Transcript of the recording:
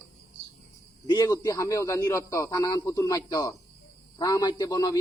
Diye gutti hame oja nirotto, ta nangan Putul Mattor. Rangamatte Bono.